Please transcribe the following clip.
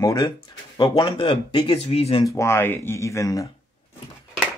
motor. But one of the biggest reasons why you even